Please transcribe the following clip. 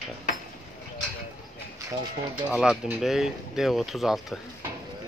Alaaddin Bey D36.